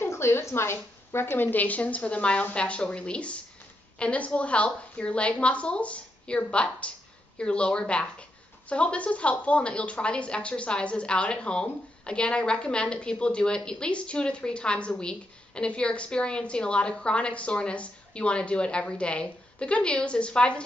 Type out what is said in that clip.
Concludes my recommendations for the myofascial release, and this will help your leg muscles, your butt, your lower back. So I hope this was helpful and that you'll try these exercises out at home. Again, I recommend that people do it at least 2 to 3 times a week, and if you're experiencing a lot of chronic soreness, you want to do it every day. The good news is 5 to